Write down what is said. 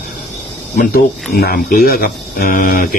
มันทุกน้ำเกลือครับ